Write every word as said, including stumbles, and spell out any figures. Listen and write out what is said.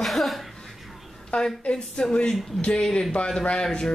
I'm instantly gated by the Ravager.